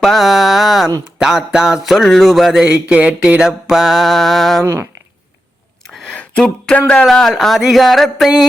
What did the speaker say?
தாத்தா சொல்லுவதை கேட்டிடப்பா. சுற்றந்தலால் அதிகாரத்தை.